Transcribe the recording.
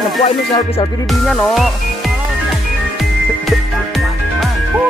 Nempo ini selfie selfie di dinya no.